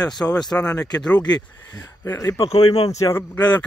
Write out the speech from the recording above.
Sa ove strane neke drugi. Ipak ovi momci, ja gledam.